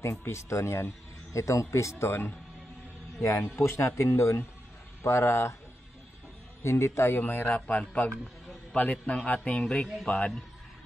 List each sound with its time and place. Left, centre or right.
0.0 s speech: left
1.3 s speech: left
3.2 s speech: left
6.6 s speech: left
7.2 s speech: left
7.5 s a man's voice: left